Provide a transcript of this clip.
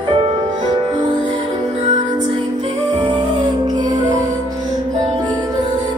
Oh, let another take it. Won't even let.